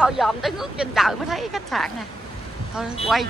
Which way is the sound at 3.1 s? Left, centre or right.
Centre.